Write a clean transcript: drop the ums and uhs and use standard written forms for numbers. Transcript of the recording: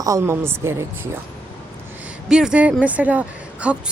Almamız gerekiyor. Bir de mesela kaktüs.